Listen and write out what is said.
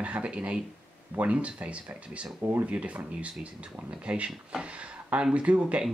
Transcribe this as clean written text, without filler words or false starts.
Have it in a one interface effectively, so all of your different news feeds into one location. And with Google getting